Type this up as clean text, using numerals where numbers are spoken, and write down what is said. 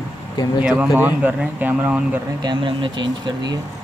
Camera ये अब हम ऑन कर रहे हैं, कैमरा ऑन कर रहे हैं, कैमरा हमने चेंज कर दिए।